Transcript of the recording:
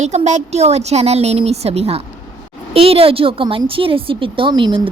Welcome back to our channel. నేను మీ సబిహా. ఈరోజు ఒక మంచి రెసిపీతో మీ ముందు.